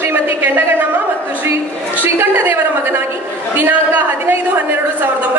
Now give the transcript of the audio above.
ಶ್ರೀಮತಿ ಕೆಂಡಗಣ್ಣಮ್ಮ ಮತ್ತು ಶ್ರೀ ಶ್ರೀಕಂಠದೇವರ ಮಗನಾಗಿ ದಿನಾಂಕ 15/12/1900.